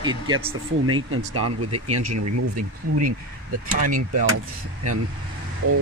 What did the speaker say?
It gets the full maintenance done with the engine removed, including the timing belt and all.